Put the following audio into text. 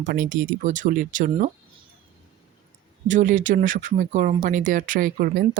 পানি দিয়ে দিব ঝোলের জন্য। ঝোলের জন্য সবসময় গরম পানি দেওয়ার ট্রাই করবেন।